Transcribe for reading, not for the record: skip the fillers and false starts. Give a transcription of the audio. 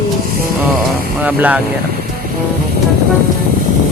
Oo, mga vlogger.